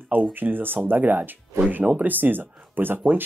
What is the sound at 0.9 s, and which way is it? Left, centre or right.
Speech, right.